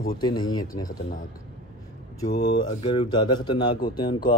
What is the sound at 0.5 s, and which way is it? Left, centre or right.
Speech, centre.